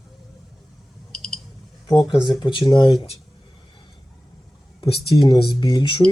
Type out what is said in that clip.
Покази починають постійно збільшуються.